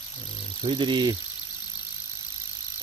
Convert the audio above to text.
저희들이.